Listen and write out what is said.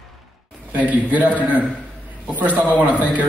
Thank you. Good afternoon. Well, first off, I want to thank